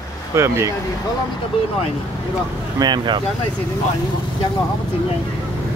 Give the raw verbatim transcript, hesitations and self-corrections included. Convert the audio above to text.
เพิ่มอีก นี่เขาเรามีตะบือหน่อยนี่เห็นบ่ แม่นครับ ยางในเส้นหน่อยนี่ยางนอกเขามันเส้นใหญ่